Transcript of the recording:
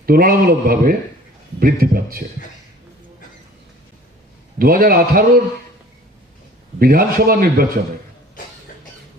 তুলনামূলকভাবে বৃদ্ধি পাচ্ছে। 2018-র বিধানসভা নির্বাচনে।